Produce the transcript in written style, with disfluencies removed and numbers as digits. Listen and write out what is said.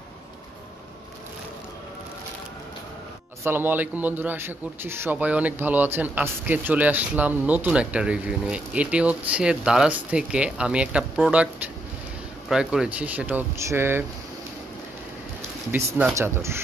আসসালামু আলাইকুম বন্ধুরা, আশা করছি সবাই অনেক ভালো আছেন। আজকে চলে আসলাম নতুন একটা রিভিউ নিয়ে। এটি হচ্ছে দারাজ থেকে আমি একটা প্রোডাক্ট ক্রয় করেছি, সেটা হচ্ছে বিছনা চাদর।